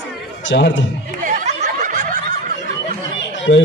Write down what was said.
Charge. कोई।